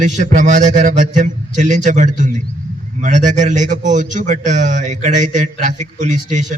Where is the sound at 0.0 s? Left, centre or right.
Right.